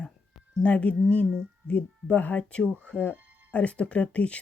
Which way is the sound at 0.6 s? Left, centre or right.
Left.